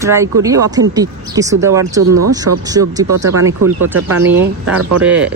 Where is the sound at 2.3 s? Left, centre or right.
Centre.